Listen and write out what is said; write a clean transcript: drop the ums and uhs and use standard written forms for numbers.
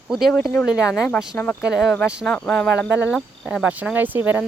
പുതിയ വീട്ടിന്റെ ഉള്ളിലാണ് ഭക്ഷണം വെക്കൽ, ഭക്ഷണം വിളമ്പലെല്ലാം. ഭക്ഷണം കഴിച്ച് ഇവരെന്താ.